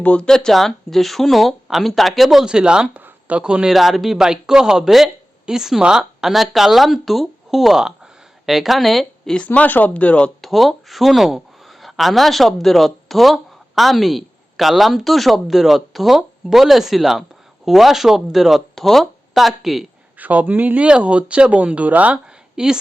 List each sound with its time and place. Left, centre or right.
0.0 s speech: left
0.3 s speech: centre
3.7 s speech: centre
9.5 s speech: left
10.4 s speech: centre
20.1 s speech: right
20.8 s speech: centre
22.5 s speech: centre